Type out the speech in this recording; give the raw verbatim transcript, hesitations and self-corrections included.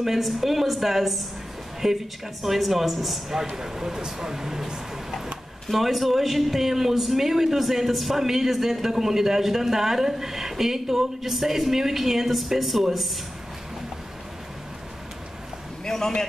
Menos umas das reivindicações nossas. Wagner, quantas famílias tem? Nós hoje temos mil e duzentas famílias dentro da comunidade Dandara e em torno de seis mil e quinhentas pessoas. Meu nome é